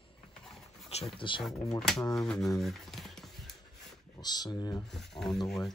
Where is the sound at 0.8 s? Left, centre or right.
Centre.